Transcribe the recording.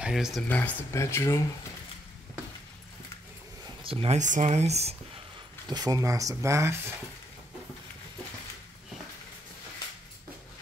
Here's the master bedroom. It's a nice size. The full master bath.